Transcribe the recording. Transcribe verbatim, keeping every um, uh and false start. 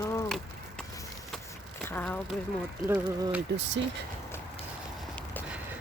อง ขาวไปหมดเลยดูสิ